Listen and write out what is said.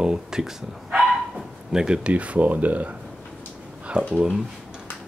No ticks. Negative for the heartworm.